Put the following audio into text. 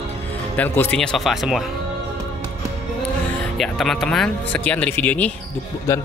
Dan kursinya sofa semua. Ya teman-teman, sekian dari video ini. Dan